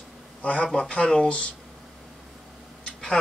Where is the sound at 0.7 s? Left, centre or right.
Centre.